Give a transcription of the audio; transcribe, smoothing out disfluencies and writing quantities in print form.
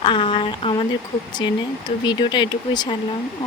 আর আমাদের খুব চেনে। তো ভিডিওটা এটুকুই ছাড়লাম।